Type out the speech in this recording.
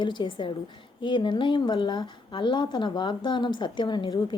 చేశాడు. ఈ నిర్ణయం వల్ల అల్లా తన వాగ్దానం సత్యమని నిరూపించాడు.